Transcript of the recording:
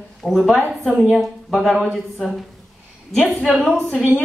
Улыбается мне Богородица. Дед свернул сувенир.